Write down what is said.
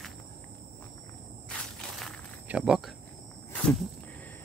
Ich hab Bock.